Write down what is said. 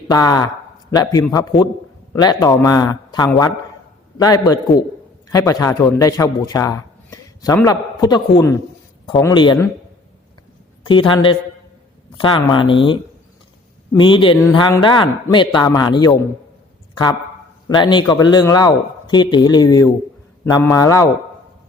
ตาและพิมพ์พระพุทธ และต่อมาทางวัดได้เปิดกุให้ประชาชนได้เช่าบูชา สำหรับพุทธคุณของเหรียญ ที่ท่านได้ สร้างมานี้ มีเด่นทางด้านเมตตามหานิยม ครับ และนี่ก็เป็นเรื่องเล่าที่ตีรีวิวนำมาเล่า